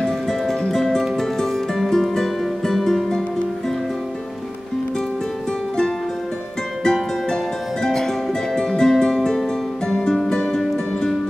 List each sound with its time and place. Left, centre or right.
0.0 s music: centre
6.8 s music: centre